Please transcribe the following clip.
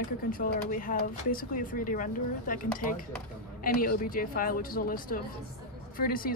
Microcontroller, we have basically a 3D renderer that can take any OBJ file, which is a list of vertices.